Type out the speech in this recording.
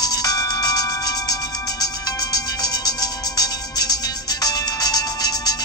(no speech)